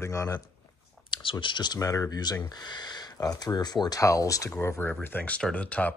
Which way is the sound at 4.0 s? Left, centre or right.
Left.